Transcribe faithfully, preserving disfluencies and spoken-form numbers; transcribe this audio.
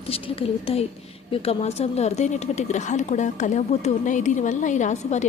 ప్రతిష్టలు కలుగుతాయి. ఈ యొక్క మాసంలో అరుదైనటువంటి గ్రహాలు కూడా కలవబోతూ ఉన్నాయి. దీనివల్ల ఈ రాశి వారి.